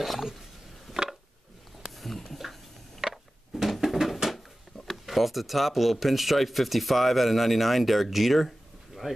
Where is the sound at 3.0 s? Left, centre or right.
Centre.